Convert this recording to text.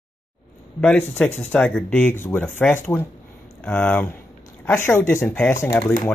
But it's a Texas Tiger Digs with a fast one. I showed this in passing, I believe, in one